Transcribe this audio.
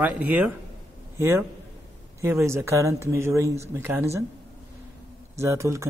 Right here is a current measuring mechanism that will.